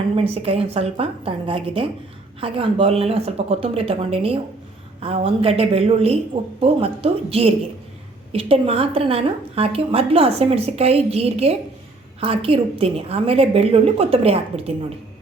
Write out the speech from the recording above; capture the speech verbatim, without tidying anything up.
ಮೆಣಸಿನ್ಕಾಯಿ ಒಂದು ಸ್ವಲ್ಪ ತಣ್ಣಗಾಗಿದೆ. ಹಾಗೆ ಒಂದು ಬೌಲ್ನಲ್ಲಿ ಒಂದು ಸ್ವಲ್ಪ ಕೊತ್ತಂಬರಿ ತೊಗೊಂಡೀನಿ, ಒಂದು ಗಡ್ಡೆ ಬೆಳ್ಳುಳ್ಳಿ, ಉಪ್ಪು ಮತ್ತು ಜೀರಿಗೆ. ಇಷ್ಟನ್ನು ಮಾತ್ರ ನಾನು ಹಾಕಿ ಮೊದಲು ಹಸಿಮೆಣ್ಸಿಕಾಯಿ ಜೀರಿಗೆ ಹಾಕಿ ರುಬ್ತೀನಿ, ಆಮೇಲೆ ಬೆಳ್ಳುಳ್ಳಿ ಕೊತ್ತಂಬರಿ ಹಾಕ್ಬಿಡ್ತೀನಿ ನೋಡಿ.